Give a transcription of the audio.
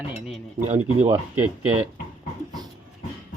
นี่ นี่ นี่เอานี่กินดีกว่า แกะ